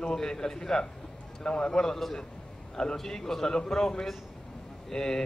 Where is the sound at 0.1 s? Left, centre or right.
Centre.